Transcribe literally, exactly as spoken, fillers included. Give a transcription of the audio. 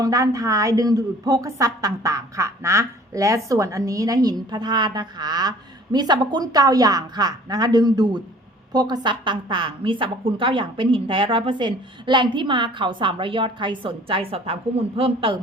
ด้านท้ายดึงดูดโภคทรัพย์ต่างๆ ค่ะนะ และส่วนอันนี้นะหินพระธาตุนะคะ มีสรรพคุณเก้าอย่างค่ะนะคะ ดึงดูดโภคทรัพย์ต่างๆ มีสรรพคุณเก้าอย่างเป็นหินแท้ร้อยเปอร์เซ็นต์แหล่งที่มาเขาสามร้อยยอดใครสนใจสอบถามข้อมูลเพิ่มเติม